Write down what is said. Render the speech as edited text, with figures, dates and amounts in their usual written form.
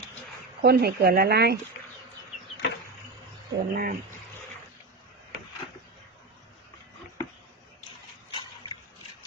คนให้เกลือละลาย เติมน้ำ